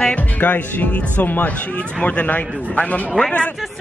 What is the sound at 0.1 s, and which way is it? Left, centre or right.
A man's voice, left.